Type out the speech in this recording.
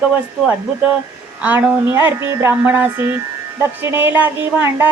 वस्तू अद्भुत आणोनी अर्पी ब्राह्मणासी. दक्षिणे लागी भांडार.